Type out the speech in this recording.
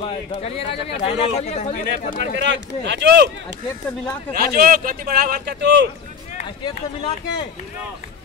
चलिए राजू भैया, खोलिए, खोलिए, पकड़ के रख राजू, स्टेप से मिला के, राजू गति बढ़ा हल्का तू, स्टेप से मिला के।